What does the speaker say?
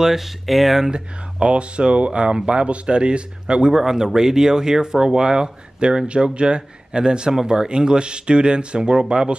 English and also Bible studies. Right, we were on the radio here for a while there in Jogja, and then some of our English students and World Bible